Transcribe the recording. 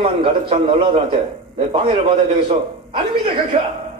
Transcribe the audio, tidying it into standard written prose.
만 가득 찬 얼라들한테 내 방해를 받아야 되겠어? 아닙니다, 각하.